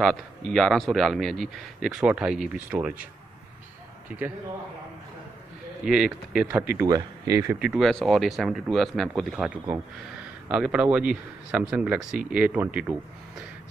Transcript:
साथ 1100 रियाल में है जी, 128 GB storage, ठीक है। ये एक A32 है, A52s और A72s मैं आपको दिखा चुका हूँ। आगे पड़ा हुआ जी सैमसंग गलेक्सी A22।